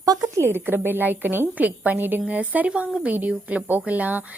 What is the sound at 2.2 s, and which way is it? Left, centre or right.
A woman's voice, right.